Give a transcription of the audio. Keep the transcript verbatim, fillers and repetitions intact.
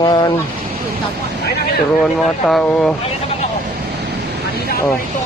Turuan mga tao. Oh.